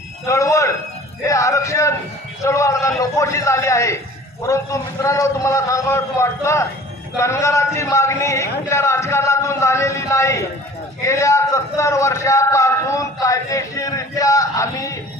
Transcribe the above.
चळवळ, हे आरक्षण चळवळ आता नकोशी झाली आहे. परंतु मित्रांनो, तुम्हाला सांगावं वाटतं, धनगराची मागणी ही कुठल्या राजकारणातून झालेली नाही. गेल्या 70 वर्षापासून कायदेशीररित्या आम्ही.